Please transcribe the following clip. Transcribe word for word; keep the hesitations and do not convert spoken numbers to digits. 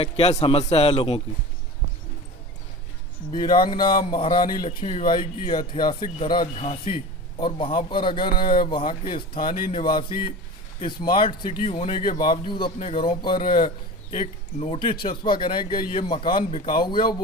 क्या समस्या है लोगों की? वीरांगना महारानी लक्ष्मीबाई की ऐतिहासिक धरा झांसी, और वहाँ पर अगर वहाँ के स्थानीय निवासी स्मार्ट सिटी होने के बावजूद अपने घरों पर एक नोटिस चस्पा करें कि ये मकान बिकाऊ है।